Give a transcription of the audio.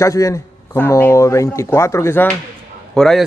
Muchachos, Jenny, como 24 quizás. Por ahí.